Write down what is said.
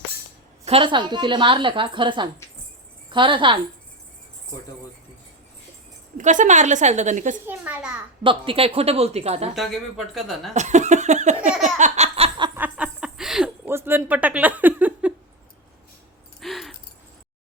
खरं सांग, तू तिला मारलं का? खरं सांग, खरं सांग. खोटं बोलते. कसं मारलं साहिल दादानी? कसं? हे मला. बघ, ती काय खोटं बोलते का आता? उठा के भी पटकता ना. उचलून पटकलं.